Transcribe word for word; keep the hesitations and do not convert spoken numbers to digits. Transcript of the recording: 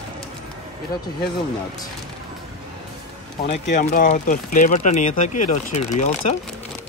এটা হচ্ছে হেজেলনাট। অনেকে আমরা হয়তো ফ্লেভারটা নিয়ে থাকি, এটা হচ্ছে রিয়েলটা।